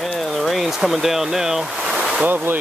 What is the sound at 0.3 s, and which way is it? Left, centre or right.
Speech, centre.